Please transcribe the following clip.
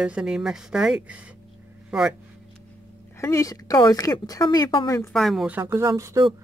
There's any mistakes. Right. Can you guys tell me if I'm in frame or something, because I'm still.